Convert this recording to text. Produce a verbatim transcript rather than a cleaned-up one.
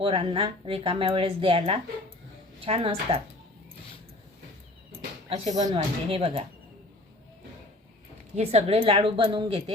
पोरांना रिकाम्या वेळेस द्यायला छान असतात असे बनवायचे. हे बघा, हे सगळे लाडू बनवून घेते.